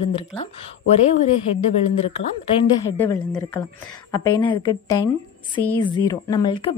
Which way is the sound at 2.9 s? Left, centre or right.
Centre.